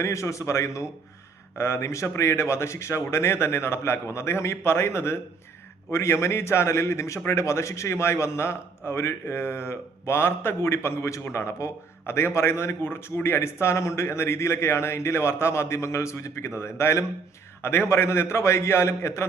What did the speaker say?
Yemeni source പറയുന്നു, നിമിഷപ്രിയയുടെ വധശിക്ഷ ഉടനെ തന്നെ നടപ്പിലാക്കുമെന്ന്. അദ്ദേഹം ഈ പറയുന്നത് ഒരു യമനി ചാനലിൽ നിമിഷപ്രിയയുടെ വധശിക്ഷയുമായി വന്ന ഒരു വാർത്ത കൂടി പങ്കുവെച്ചുകൊണ്ടാണ്. അപ്പോൾ അദ്ദേഹം പറയുന്നതിന് കുറച്ചുകൂടി അടിസ്ഥാനമുണ്ട് എന്ന രീതിയിലൊക്കെയാണ് ഇന്ത്യയിലെ വാർത്താ മാധ്യമങ്ങൾ സൂചിപ്പിക്കുന്നത്. എന്തായാലും അദ്ദേഹം പറയുന്നത് എത്ര വൈകിയാലും എത്ര